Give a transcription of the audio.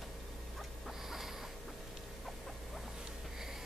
(no speech)